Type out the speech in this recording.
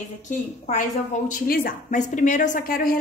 Aqui quais eu vou utilizar. Mas primeiro eu só quero